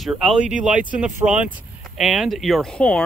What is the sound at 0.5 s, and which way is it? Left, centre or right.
Speech, right.